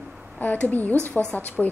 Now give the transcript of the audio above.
to be used for such poetry.